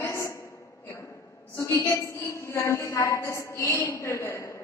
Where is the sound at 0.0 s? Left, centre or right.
Left.